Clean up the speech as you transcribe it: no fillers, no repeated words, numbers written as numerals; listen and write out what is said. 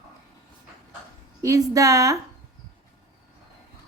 Is the